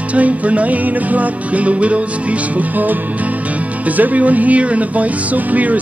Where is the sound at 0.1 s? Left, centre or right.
Right.